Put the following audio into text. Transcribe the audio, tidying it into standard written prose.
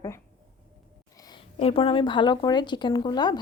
এরপর আমি ভালো করে চিকেনগুলো।